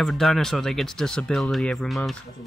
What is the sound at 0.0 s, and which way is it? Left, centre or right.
Speech, centre.